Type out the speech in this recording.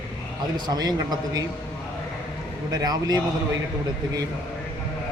അതിന് സമയം കണ്ടെത്തുകയും ഇവിടെ രാവിലെ മുതൽ വൈകിട്ട് ഇവിടെ എത്തുകയും.